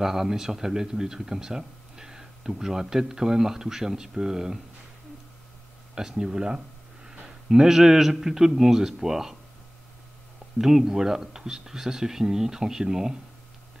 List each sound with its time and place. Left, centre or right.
0.0 s speech: centre
5.9 s a sound: centre
7.4 s speech: centre
10.6 s speech: centre